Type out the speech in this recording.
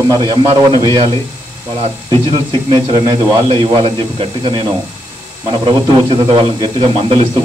ఉన్నారు, ఎంఆర్ఓని వేయాలి, వాళ్ళ డిజిటల్ సిగ్నేచర్ అనేది వాళ్ళే ఇవ్వాలని చెప్పి గట్టిగా నేను మన ప్రభుత్వం వచ్చిన తర్వాత వాళ్ళని గట్టిగా మందలిస్తూ.